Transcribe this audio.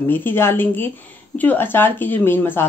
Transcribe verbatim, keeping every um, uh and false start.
मेथी डालेंगे। जो अचार की जो मेन मसाला।